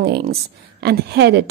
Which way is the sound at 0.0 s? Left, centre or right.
Right.